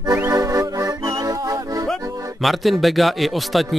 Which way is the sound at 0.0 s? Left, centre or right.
Right.